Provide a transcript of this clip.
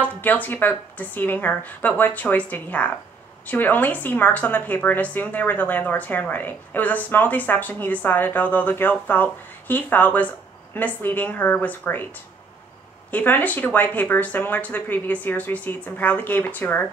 Guilty about deceiving her, but what choice did he have? She would only see marks on the paper and assume they were the landlord's handwriting. It was a small deception, he decided, although the guilt he felt was misleading her was great. He found a sheet of white paper similar to the previous year's receipts and proudly gave it to her.